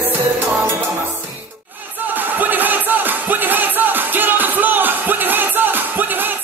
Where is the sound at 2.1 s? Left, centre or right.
Right.